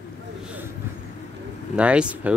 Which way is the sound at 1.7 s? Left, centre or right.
Centre.